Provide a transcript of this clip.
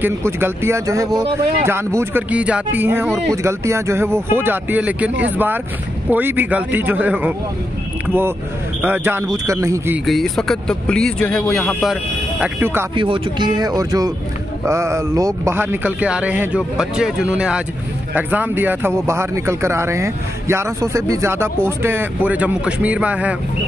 लेकिन कुछ गलतियां जो है वो जानबूझकर की जाती हैं और कुछ गलतियां जो है वो हो जाती है, लेकिन इस बार कोई भी गलती जो है वो जानबूझकर नहीं की गई। इस वक्त पुलिस जो है वो यहाँ पर एक्टिव काफ़ी हो चुकी है और जो लोग बाहर निकल के आ रहे हैं, जो बच्चे जिन्होंने आज एग्ज़ाम दिया था वो बाहर निकल कर आ रहे हैं। 1100 से भी ज़्यादा पोस्टें पूरे जम्मू कश्मीर में हैं।